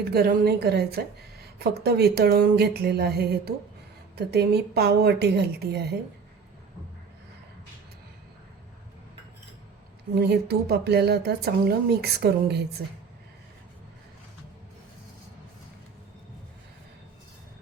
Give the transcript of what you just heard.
गरम नाही करायचं आहे, फक्त वितळवून घेतलेलं आहे हे तूप. तर ते मी पाववाटी घालती आहे. आणि हे तूप आपल्याला आता चांगलं मिक्स करून घ्यायचं आहे.